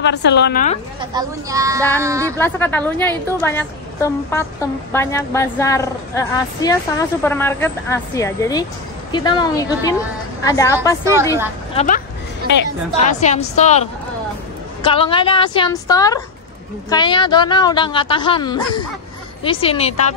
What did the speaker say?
Barcelona. Catalunya. Dan di Plaza Catalunya itu banyak tempat, banyak bazar Asia sama supermarket Asia. Jadi kita mau ngikutin ada apa sih di apa? Asian Store. Kalau nggak ada Asian Store, kayaknya Dona udah nggak tahan di sini. Tapi